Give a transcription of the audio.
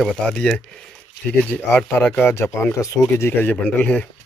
बता दिया है, ठीक है जी। 8 तारा का जापान का 100 kg का ये बंडल है।